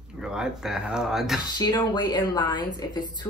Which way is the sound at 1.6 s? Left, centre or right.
Centre.